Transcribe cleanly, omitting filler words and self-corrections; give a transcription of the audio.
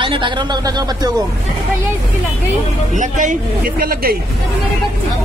ठाकरे लग बच्चों को। भैया इसकी लग गई। लग गई? किसके लग गई? मेरे बच्चे।